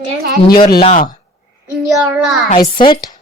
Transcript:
In your law. In your law. I set.